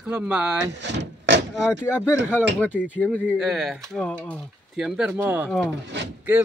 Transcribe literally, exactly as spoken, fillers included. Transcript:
Khlam mai. À thì a ber kha lo ka ti thiam thì. Ờ. Ờ. Thiam ber mo. Ờ. Ke.